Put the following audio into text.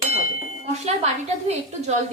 হবে। মশলার বাটিটা ধুয়ে একটু জল।